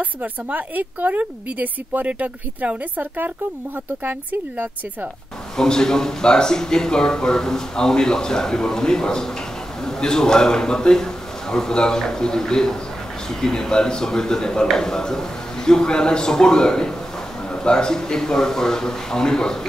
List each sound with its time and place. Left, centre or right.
0.0 s a woman's voice: right
4.0 s a woman's voice: right
5.6 s speech: centre